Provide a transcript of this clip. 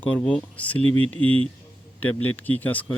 করব সিলিভিট ই ট্যাবলেট কী কাজ করে।